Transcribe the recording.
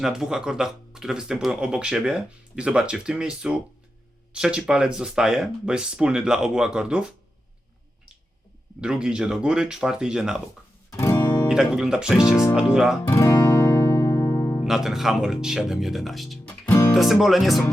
Na dwóch akordach, które występują obok siebie. I zobaczcie, w tym miejscu trzeci palec zostaje, bo jest wspólny dla obu akordów. Drugi idzie do góry, czwarty idzie na bok. I tak wygląda przejście z A-dura na ten h-moll 7, 11. Te symbole nie są